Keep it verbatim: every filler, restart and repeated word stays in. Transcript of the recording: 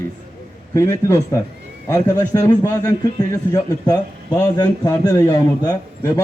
Kıymetli dostlar, arkadaşlarımız bazen kırk derece sıcaklıkta, bazen karda ve yağmurda ve